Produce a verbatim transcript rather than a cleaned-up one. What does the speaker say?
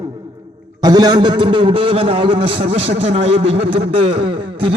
അഖിലാണ്ടത്തിന്റെ ഉടയവനാകുന്ന സർവശക്തനായ ദൈവത്തിന്റെ തിരു.